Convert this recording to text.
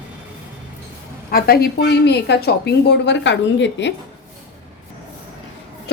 आता ही पोळी मी एका चॉपिंग बोर्डवर काढून घेते.